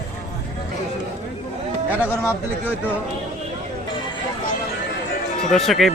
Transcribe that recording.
এটা করে মাপ দিলে কি হইতো? তো দর্শক, এই।